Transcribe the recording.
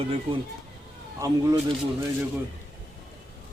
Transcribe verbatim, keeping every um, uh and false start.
দেখুন আমগুলো দেখুন, এই দেখুন।